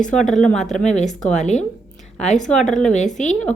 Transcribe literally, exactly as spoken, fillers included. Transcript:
Ice వాటర్లో మాత్రమే వేసుకోవాలి. ఐస్ వాటర్లో వేసి.